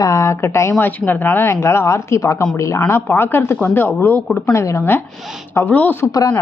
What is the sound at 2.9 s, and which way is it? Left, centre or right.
Speech, left.